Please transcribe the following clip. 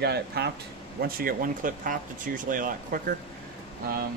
Got it popped. Once you get one clip popped, it's usually a lot quicker.